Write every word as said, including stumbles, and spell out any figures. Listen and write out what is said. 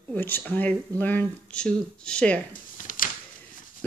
which I learned to share.